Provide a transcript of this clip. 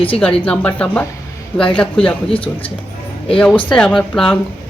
দিয়েছি গাড়ির নাম্বার টাম্বার, গাড়িটা খোঁজাখুঁজি চলছে। এই অবস্থায় আমার প্রাণ।